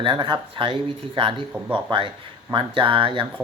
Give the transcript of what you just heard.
แล้วนะครับ ใช้วิธีการที่ผมบอกไป มันจะยังคง